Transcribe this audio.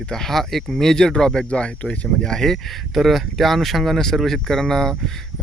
तर हा एक मेजर ड्रॉबॅक जो आहे तो ह्याच्यामध्ये आहे. तर त्या अनुषंगानं सर्व शेतकऱ्यांना.